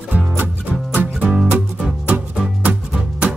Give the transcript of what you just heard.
(no speech)